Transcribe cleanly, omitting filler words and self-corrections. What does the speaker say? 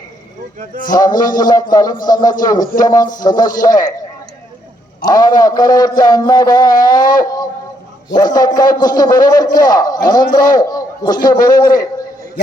सांगली जिल्हा तालीम संघाचे विद्यमान सदस्य आहे. आर आकारावरती अण्णाभाव वस्ताद, काय कुस्ती बरोबर का? आनंदराव, कुस्ती बरोबर आहे.